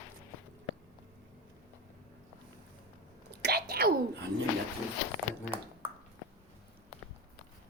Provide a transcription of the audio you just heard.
Annem yatıyor. Yatma.